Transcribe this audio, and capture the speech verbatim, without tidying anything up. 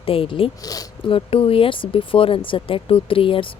ಇಲ್ಲಿ. Two years before ಅನಿಸುತ್ತೆ, two three years.